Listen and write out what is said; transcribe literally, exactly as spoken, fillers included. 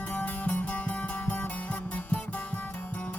(no speech)